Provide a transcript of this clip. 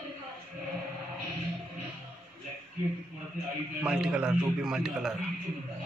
Multi colour, ruby multi colour.